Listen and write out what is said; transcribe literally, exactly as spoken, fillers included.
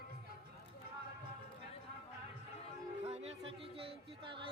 खाण्यासाठी जयंती.